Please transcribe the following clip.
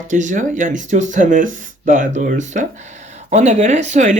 Makyajı yani istiyorsanız daha doğrusu. Ona göre söyle.